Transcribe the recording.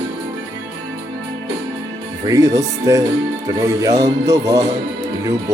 Виросте трояндова любов.